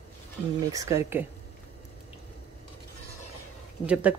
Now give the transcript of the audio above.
Mix करके। जब तक।